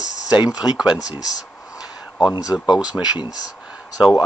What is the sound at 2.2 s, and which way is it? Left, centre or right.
Speech, left.